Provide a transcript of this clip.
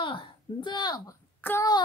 どうも。